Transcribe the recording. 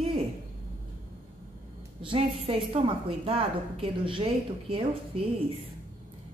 Gente, vocês tomam cuidado, porque do jeito que eu fiz,